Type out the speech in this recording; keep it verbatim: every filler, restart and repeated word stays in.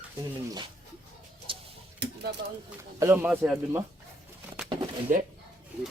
Inumin mo. Babaon ko. Alam mo mga sinabi mo? Hindi.